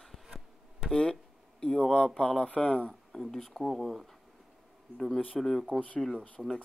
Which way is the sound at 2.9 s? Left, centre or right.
Centre.